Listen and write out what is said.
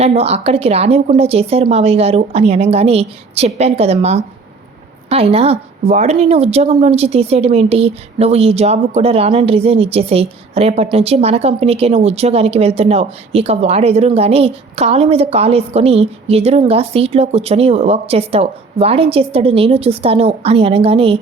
నన్ను అక్కడికి రానివ్వకుండా చేశారు మావయ్య గారు అని అనగానే, చెప్పాను కదమ్మా, అయినా వాడు నిన్ను ఉద్యోగంలో నుంచి తీసేయడం ఏంటి? నువ్వు ఈ జాబ్ కూడా రానని రిజైన్ ఇచ్చేసేయ్. రేపటి నుంచి మన కంపెనీకే నువ్వు ఉద్యోగానికి వెళ్తున్నావు. ఇక వాడు ఎదురుగానే కాలు మీద కాలు వేసుకొని ఎదురుగా సీట్లో కూర్చొని వర్క్ చేస్తావు. వాడేం చేస్తాడు నేను చూస్తాను అని అనగానే.